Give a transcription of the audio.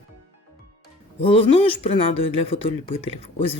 Головною ж принадою для фотолюбителів ось.